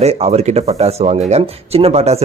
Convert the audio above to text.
அவர்கிட்ட பட்டாசு வாங்குங்க. சின்ன பட்டாசு.